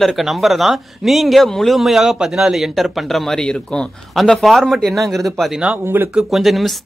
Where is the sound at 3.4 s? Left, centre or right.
Centre.